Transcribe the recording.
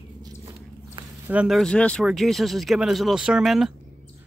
And then there's this where Jesus is giving his little sermon.